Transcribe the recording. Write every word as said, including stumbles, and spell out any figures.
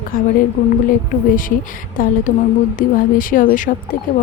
খাবারের গুণগুলো একটু বেশি, তাহলে তোমার বুদ্ধি বা বেশি হবে। সব থেকে।